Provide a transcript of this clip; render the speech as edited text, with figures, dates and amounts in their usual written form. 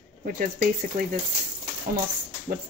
Which is basically this almost what's